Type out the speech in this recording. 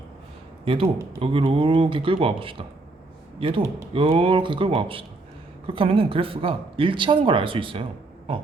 얘도 여기로 이렇게 끌고 와봅시다. 얘도 이렇게 끌고 와봅시다. 그렇게 하면은 그래프가 일치하는 걸 알 수 있어요.